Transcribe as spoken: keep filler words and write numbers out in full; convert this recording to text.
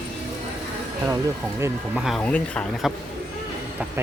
ถ้าเราเลือกของเล่นผมมาหาของเล่นขายนะครับ ตักไป